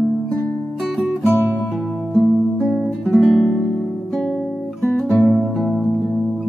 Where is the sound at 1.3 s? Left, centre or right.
Right.